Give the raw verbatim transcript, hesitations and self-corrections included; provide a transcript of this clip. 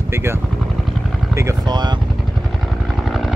Bigger, bigger fire.